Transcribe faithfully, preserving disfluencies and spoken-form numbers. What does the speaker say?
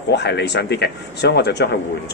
果係理想啲嘅，所以我就將佢換。